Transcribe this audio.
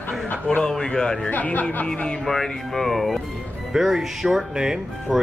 What all we got here? Eeny, meeny, miny, mo. Very short name for